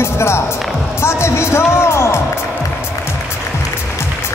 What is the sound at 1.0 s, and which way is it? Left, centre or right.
Speech, left.